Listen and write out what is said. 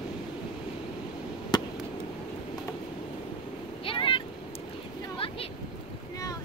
Get her out of the bucket. No.